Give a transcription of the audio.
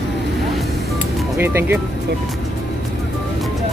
Okay, thank you.